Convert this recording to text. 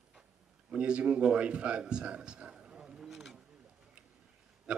Mwenyezi Mungu awahifadhi sana sana. Na